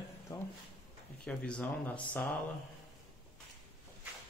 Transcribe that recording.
Então, aqui a visão da sala.